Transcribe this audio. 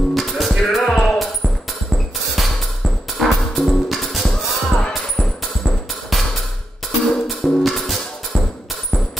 Let's get it all.